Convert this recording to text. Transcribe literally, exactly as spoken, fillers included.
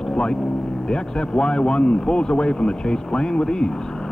Flight, the X F Y one pulls away from the chase plane with ease.